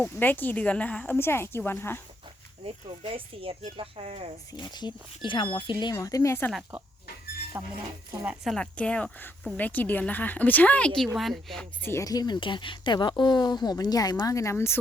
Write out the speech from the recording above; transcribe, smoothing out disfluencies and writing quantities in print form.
ลูกได้กี่เดือนแล้วคะเออไม่ใช่กี่วันคะ อันนี้ปลูกได้4 อาทิตย์แล้วค่ะ 4 อาทิตย์อีกค่ะหมอฟินเล่หมอแต่แม่สลัดก็ จำไม่ได้สลัดแก้วปลูกได้กี่เดือนแล้วคะเออไม่ใช่กี่วัน4 อาทิตย์เหมือนกัน แต่ว่าโอ้หัวมันใหญ่มากเลยนะมันส